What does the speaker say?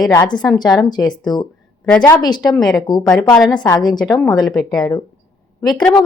రాజ్యసంచారం చేస్తూ ప్రజాభీష్టం మేరకు పరిపాలన సాగించటం మొదలుపెట్టాడు. విక్రమ.